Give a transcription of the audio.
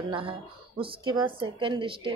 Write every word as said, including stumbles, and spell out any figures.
करना है। उसके बाद सेकंड स्टेप।